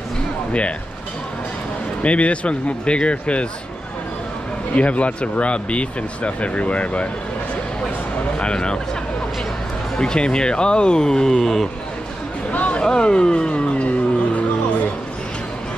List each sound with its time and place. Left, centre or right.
0.5 s speech: left
2.0 s speech: left
4.7 s speech: left
8.4 s speech: centre
9.9 s speech: centre
12.5 s a sound: left